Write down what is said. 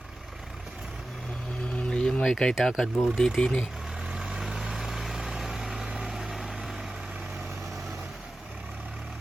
એમાંય કાંઈ તાકાત બહુ દીધી નહીં.